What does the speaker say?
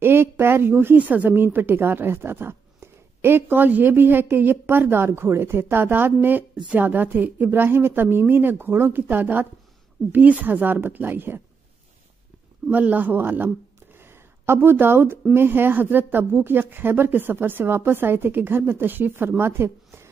एक पैर यूं ही सा ज़मीन पर टिका रहता था। एक कौल ये भी है कि ये परदार घोड़े थे, तादाद में ज़्यादा थे। इब्राहिम तमीमी ने घोड़ों की तादाद 20,000 बतलाई है। वल्लाहु आलम। अबू दाऊद में है, हज़रत तबूक या खैबर के सफ़र से वापस आए थे कि घर में तशरीफ़ फरमा थे।